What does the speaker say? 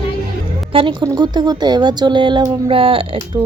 খানিকক্ষণ ঘুরতে ঘুরতে এবার চলে এলাম আমরা একটু।